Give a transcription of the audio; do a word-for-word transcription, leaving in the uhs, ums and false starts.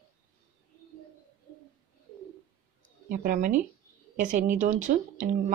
याप्रमाणे या साईडनी दोन चून आणि.